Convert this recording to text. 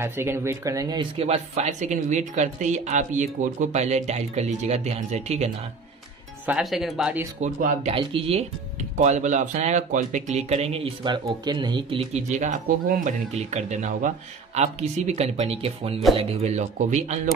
5 second wait कर लेंगे। इसके बाद 5 सेकेंड वेट करते ही आप ये कोड को पहले डायल कर लीजिएगा ध्यान से, ठीक है ना। 5 सेकेंड बाद इस कोड को आप डायल कीजिए, कॉल वाला ऑप्शन आएगा, कॉल पे क्लिक करेंगे। इस बार ओके नहीं क्लिक कीजिएगा, आपको home button click कर देना होगा। आप किसी भी कंपनी के फ़ोन में लगे हुए लॉक को भी अनलॉक।